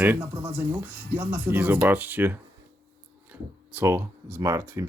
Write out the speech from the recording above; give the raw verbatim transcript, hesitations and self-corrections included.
Na prowadzeniu. Joanna I Fiodorow zobaczcie, co z martwym.